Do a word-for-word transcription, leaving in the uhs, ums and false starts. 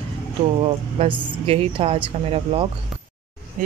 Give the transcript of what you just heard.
तो बस यही था आज का मेरा व्लॉग।